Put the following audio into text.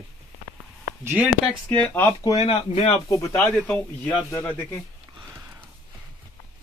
GN takes के आपको है ना, मैं आपको बता देता हूँ, ये आप जरा देखें।